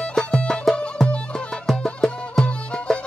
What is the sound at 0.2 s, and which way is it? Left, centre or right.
Music, left.